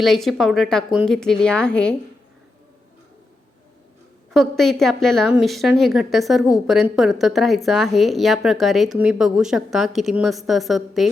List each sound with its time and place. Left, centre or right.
0.0 s a woman's voice: centre
4.4 s a woman's voice: centre